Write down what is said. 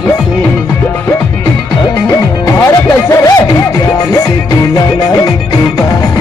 से। अरे कैसे रे? प्यार से बुलाना एक बार।